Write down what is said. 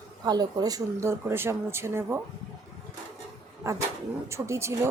ভালো করে সুন্দর করে সব মুছে নেব। আর ছুটি ছিল।